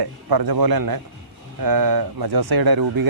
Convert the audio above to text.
പറഞ്ഞ പോലെ തന്നെ മജോസയുടെ.